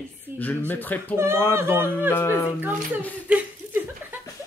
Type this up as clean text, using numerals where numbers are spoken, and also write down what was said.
Je le mettrai pour moi dans la. Comme ça.